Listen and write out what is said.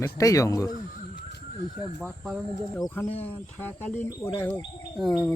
অনেকটাই জঙ্গল। এইসব বাঘ পালানোর জন্য ওখানে থাকাকালীন ওরা।